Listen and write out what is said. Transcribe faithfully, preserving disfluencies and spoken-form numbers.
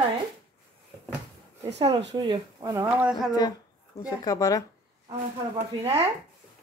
¿Eh? Pesa lo suyo. Bueno, vamos a dejarlo. No se escapará. Vamos a dejarlo para el final.